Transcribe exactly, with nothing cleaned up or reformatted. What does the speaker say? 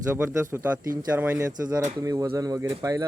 जबरदस्त होता. तीन चार महिन्याचं जरा तुम्ही वजन वगैरे पाहिलं.